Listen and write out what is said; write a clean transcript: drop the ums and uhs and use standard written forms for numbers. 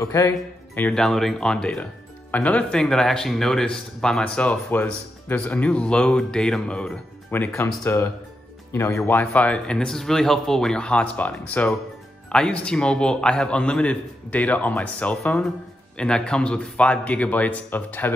OK, and you're downloading on data. Another thing that I actually noticed by myself was there's a new low data mode when it comes to, you know, your Wi-Fi, and this is really helpful when you're hotspotting. So I use T-Mobile. I have unlimited data on my cell phone, and that comes with 5 gigabytes of